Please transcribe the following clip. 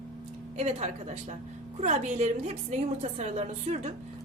Evet arkadaşlar, kurabiyelerimin hepsine yumurta sarılarını sürdüm.